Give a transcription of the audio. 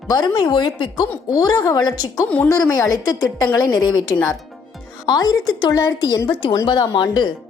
வறுமை ஒழிப்புக்கும் ஊரக வளர்ச்சிக்கும் முன்னுரிமை அளித்து திட்டங்களை நிறைவேற்றினார். 1989ஆம் ஆண்டு.